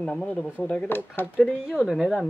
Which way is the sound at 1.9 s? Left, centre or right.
Centre.